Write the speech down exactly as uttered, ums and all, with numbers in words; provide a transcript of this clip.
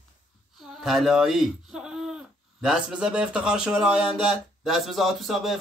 طلایی. دست بزن به افتخار شوهر آینده. دست بزن آتوسا به.